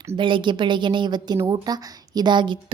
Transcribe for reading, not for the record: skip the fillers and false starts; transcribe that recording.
ಬೆಳಗ್ಗೆ ಬೆಳಗ್ಗೆನೇ ಇವತ್ತಿನ ಊಟ ಇದಾಗಿತ್ತು.